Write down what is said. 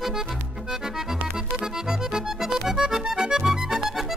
(no speech)